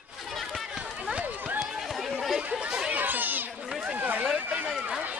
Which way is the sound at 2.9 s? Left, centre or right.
Right.